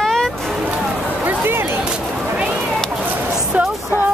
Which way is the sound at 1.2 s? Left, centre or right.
Right.